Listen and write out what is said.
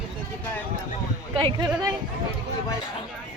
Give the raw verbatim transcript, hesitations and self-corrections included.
काय खरं नाही.